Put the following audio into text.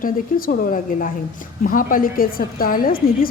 देखील सोडवला गेला आहे. महापालिकेत सत्ता आल्यास निधी.